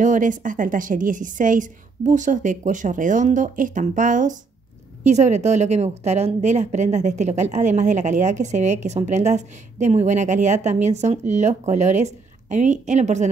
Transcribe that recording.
Colores hasta el talle 16, buzos de cuello redondo, estampados. Y sobre todo lo que me gustaron de las prendas de este local, además de la calidad que se ve, que son prendas de muy buena calidad, también son los colores. A mí en lo personal